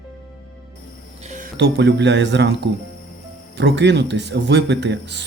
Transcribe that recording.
Хто полюбляє зранку прокинутись, випити.